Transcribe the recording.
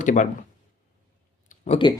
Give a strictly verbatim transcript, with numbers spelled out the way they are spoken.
পারবো। ওকে।